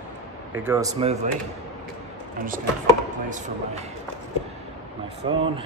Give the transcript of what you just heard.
It goes smoothly. I'm just gonna find a place for my phone.